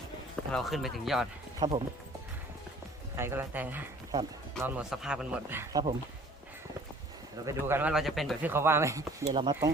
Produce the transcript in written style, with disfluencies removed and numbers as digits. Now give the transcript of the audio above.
ถ้าเราขึ้นไปถึงยอด ครับผม ใครก็แล้วแต่นะ ครับ นอนหมดสภาพกันหมด ครับผม เราไปดูกันว่าเราจะเป็นแบบที่เขาว่าไหม เดี๋ยวเรามาต้อง